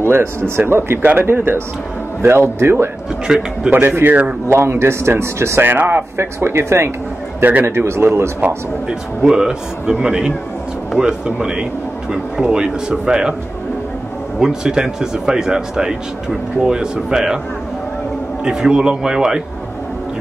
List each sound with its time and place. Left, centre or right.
0.0 s a man's voice: right
3.3 s speech: centre
3.7 s a man's voice: right
4.5 s speech: right
5.6 s speech: right
8.8 s speech: centre
14.4 s speech: centre
18.4 s speech: centre